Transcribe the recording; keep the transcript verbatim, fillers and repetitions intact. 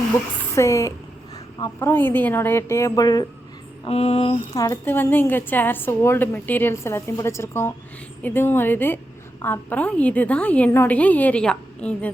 Books. அப்புறம் இது என்னுடைய டேபிள். அடுத்து வந்து இங்கே chairs, old materials எல்லாத்தையும் போட்டு வச்சுருக்கோம். இதுவும் ஒரு இது. அப்புறம் இதுதான் என்னுடைய ஏரியா. இது.